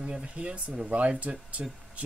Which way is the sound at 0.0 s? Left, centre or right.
Right.